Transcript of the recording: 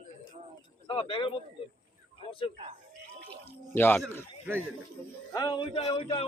যাক। হ্যাঁ, ওইটাই ওইটাই।